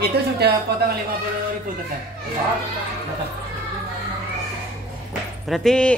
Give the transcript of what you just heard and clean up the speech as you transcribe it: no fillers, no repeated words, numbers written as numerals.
Itu sudah potong 50.000 tetap. Berarti.